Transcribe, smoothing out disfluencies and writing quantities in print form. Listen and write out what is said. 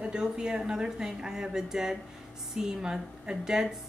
Adovia, another thing, I have a Dead Sea mud, a Dead